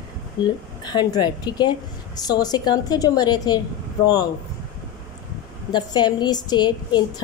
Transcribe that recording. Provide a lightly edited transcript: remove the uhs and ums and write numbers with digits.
100, ठीक है, 100 से कम थे जो मरे थे, wrong. The family stayed in.